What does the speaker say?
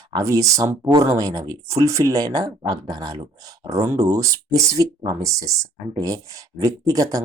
అవి సంపూర్ణమైనవి, ఫుల్ఫిల్ అయిన వాగ్దానాలు. రెండు, స్పెసిఫిక్ ప్రామిసెస్, అంటే వ్యక్తిగతంగా.